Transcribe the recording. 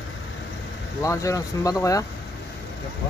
Лонжерон сынбады ғой, а? Жоқ.